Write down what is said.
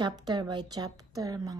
Chapter by chapter, mga.